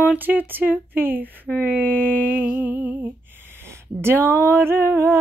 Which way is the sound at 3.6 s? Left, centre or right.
Right.